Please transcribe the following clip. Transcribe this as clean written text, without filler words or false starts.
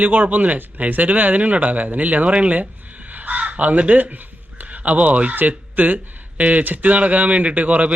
കുഴപ്പമൊന്നുമില്ല, നൈസായിട്ട് വേദന ഉണ്ട് കേട്ടോ, വേദന ഇല്ലയെന്ന് പറയണില്ലേ. എന്നിട്ട് അപ്പോൾ ഈ ചെത്തി നടക്കാൻ വേണ്ടിയിട്ട് കുറേ.